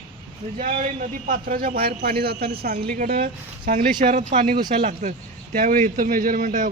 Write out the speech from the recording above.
म्हणजे ज्यावेळी नदी पात्राच्या बाहेर पाणी जातं आणि सांगलीकडं, सांगली शहरात पाणी घुसायला लागतं, त्यावेळी इथं मेजरमेंट आहे.